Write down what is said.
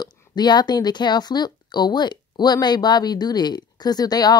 Do y'all think the cow flipped or what? What made Bobby do that? Because if they all